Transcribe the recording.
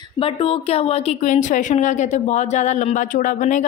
But वो क्या हुआ कि क्वींस फैशन का कहते बहुत ज़्यादा लंबा चौड़ा बनेगा।